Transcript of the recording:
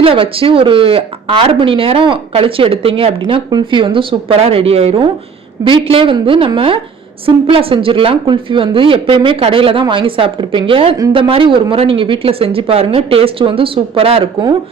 இதில் வச்சு ஒரு 6 மணி நேரம் கழித்து எடுத்தீங்க அப்படின்னா குல்ஃபி வந்து சூப்பராக ரெடி ஆயிரும். வீட்டிலே வந்து நம்ம சிம்பிளாக செஞ்சிடலாம். குல்ஃபி வந்து எப்பயுமே கடையில் தான் வாங்கி சாப்பிட்ருப்பீங்க. இந்த மாதிரி ஒரு முறை நீங்கள் வீட்டில் செஞ்சு பாருங்கள், டேஸ்ட் வந்து சூப்பராக இருக்கும்.